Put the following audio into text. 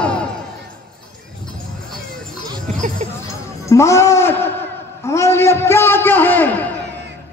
महाराज, हमारे लिए अब क्या आज्ञा है?